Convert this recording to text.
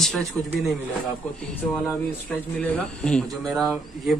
Stretch कुछ भी नहीं मिलेगा आपको। 300 वाला भी स्ट्रेच मिलेगा, और जो मेरा ये।